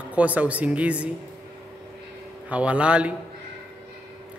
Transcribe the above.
Kosa usingizi, hawalali.